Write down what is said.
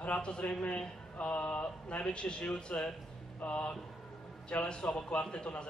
Hrá to zrejme najväčšie žijúce teleso alebo kvarteto na Zemi.